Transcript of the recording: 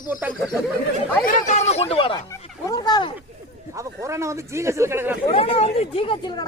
போட்டாங்க. குதிரைக்காரனை கொண்டு வாடா. குதிரைக்காரன். அவ கொரோனா வந்து ஜிஹெச்ல கிடக்குறான். கொரோனா வந்து ஜிஹெச்சில்.